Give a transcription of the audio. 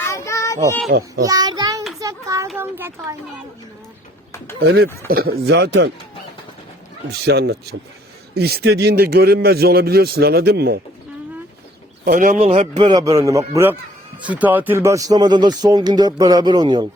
Arda abi Ah, ah, ah. yerden yüksek karton ket oynayalım mı? Elif zaten bir şey anlatacağım. İstediğinde görünmez olabiliyorsun, anladın mı? Önemli olan hep beraber oynamak. Bırak şu tatil başlamadan da son günde hep beraber oynayalım.